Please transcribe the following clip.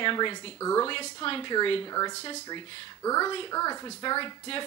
Cambrian is the earliest time period in Earth's history. Early Earth was very different.